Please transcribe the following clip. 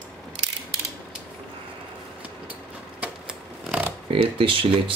E este estilete.